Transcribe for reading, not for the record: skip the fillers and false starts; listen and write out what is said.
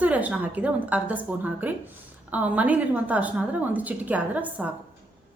ಅರಿಶಿನ ಹಾಕಿದರೆ ಒಂದು ಅರ್ಧ ಸ್ಪೂನ್ ಹಾಕ್ರಿ. ಮನೇಲಿರುವಂಥ ಅರಿಶಿನ ಆದರೆ ಒಂದು ಚಿಟಿಕೆ ಆದರೆ ಸಾಕು.